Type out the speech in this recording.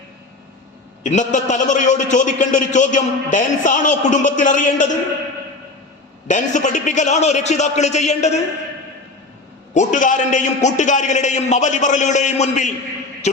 ഇന്നത്തെ തലമുറയോട് ചോദിക്കേണ്ട ഒരു ചോദ്യം, ഡാൻസ് ആണോ കുടുംബത്തിൽ അറിയേണ്ടത്? ഡാൻസ് പഠിപ്പിക്കലാണോ രക്ഷിതാക്കൾ ചെയ്യേണ്ടത്? കൂട്ടുകാരന്റെയും കൂട്ടുകാരികളുടെയും നവലിബറലുകളുടെയും മുൻപിൽ.